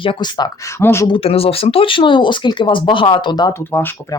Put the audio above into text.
Якось так. Можу бути не зовсім точною, оскільки вас багато, да, тут важко прям.